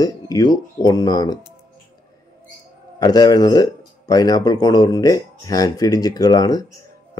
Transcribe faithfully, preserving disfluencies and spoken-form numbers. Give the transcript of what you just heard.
U ഒന്നാണ്. അടുത്തായി വരുന്നത് പൈനാപ്പിൾ കോണൂറിന്റെ ഹാൻഡ് ഫീഡിങ് ചിക്കുകളാണ്.